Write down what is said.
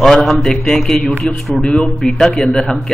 और हम देखते हैं कि YouTube studio beta के अंदर हम